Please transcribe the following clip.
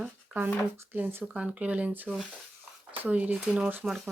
Convex lens, concave lens. So ಈ ರೀತಿ notes ಮಾಡ್ಕೊಂಡು.